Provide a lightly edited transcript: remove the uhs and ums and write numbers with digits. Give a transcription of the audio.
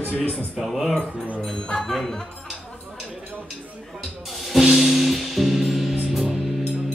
Все есть на столах и так далее. Спасибо вам.